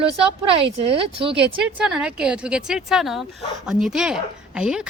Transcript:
서프라이즈 2개 7,000원 할게요. 2개 7,000원. 언니들, 아예.